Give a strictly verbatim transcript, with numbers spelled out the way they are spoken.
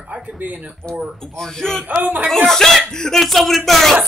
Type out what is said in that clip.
I could be in an or Oh, orange. shit! Oh my Oh god! shit! There's so many barrels!